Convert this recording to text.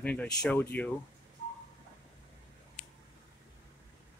I think I showed you.